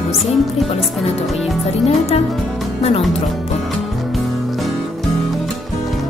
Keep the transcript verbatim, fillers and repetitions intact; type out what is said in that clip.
Sempre con la spanatoia infarinata, ma non troppo.